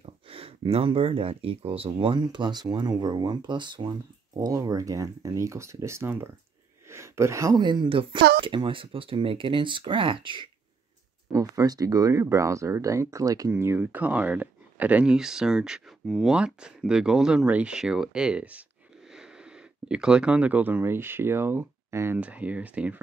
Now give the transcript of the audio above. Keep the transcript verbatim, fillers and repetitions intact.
Number that equals one plus one over one plus one all over again and equals to this number. But how in the fuck am I supposed to make it in Scratch? Well, first you go to your browser, then you click new card, and then you search what the golden ratio is. You click on the golden ratio, and here's the information.